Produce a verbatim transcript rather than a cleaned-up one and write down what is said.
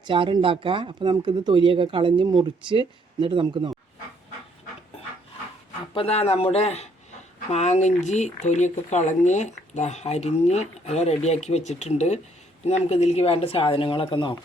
അച്ചാറുണ്ടാക്കാം. അപ്പോൾ നമുക്കിത് തൊലിയൊക്കെ കളഞ്ഞ് മുറിച്ച് എന്നിട്ട് നമുക്ക് നോക്കാം. അപ്പോൾ ദാ നമ്മുടെ മാങ്ങഞ്ചി തൊലിയൊക്കെ കളഞ്ഞ് ദാ അരിഞ്ഞ് എല്ലാം റെഡിയാക്കി വെച്ചിട്ടുണ്ട്. ഇനി നമുക്കിതിലേക്ക് വേണ്ട സാധനങ്ങളൊക്കെ നോക്കാം.